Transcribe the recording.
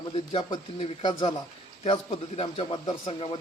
ज्या पद्धतीने विकास झाला त्याच पद्धतीने आमच्या मतदारसंघामध्ये.